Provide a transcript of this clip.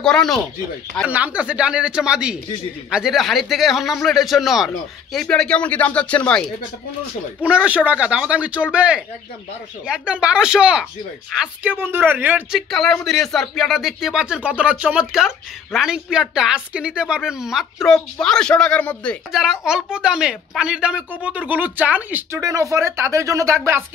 করানো। জি ভাই। আর নামটা আছে ডানের হচ্ছে মাদি। জি জি জি। আর যেটা হাড়ির থেকে এখন নামলো এটা হচ্ছে নর। নর। এই পেয়ারা কেমন কি দাম চাচ্ছেন ভাই? এই পেয়ারটা 1500 ভাই। 1500 টাকা। দাম কি চলবে? একদম 1200। একদম 1200। জি ভাই। আজকে বন্ধুরা রেড চিক কালারের মধ্যে রেসার পেয়ারটা দেখতে পাচ্ছেন কতটা চমৎকার। রানিং পেয়ারটা আজকে নিতে পারবেন মাত্র 1200 টাকার মধ্যে। যারা অল্প দামে পানির দামে কবুতরগুলো চান স্টুডেন্ট অফারে, তাদের জন্য থাকবে আজকে।